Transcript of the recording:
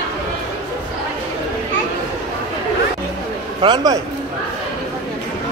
Farhan भाई।